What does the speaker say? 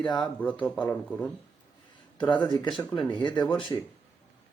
ব্রত পালন করুন। তো রাজা জিজ্ঞাসা করলেন, হে দেবর্ষি,